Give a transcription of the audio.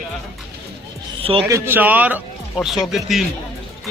100 के 4 और 100 के 3।